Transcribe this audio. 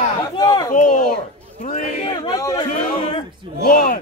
4, 3, 2, 1.